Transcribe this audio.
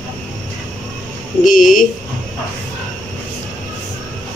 घी।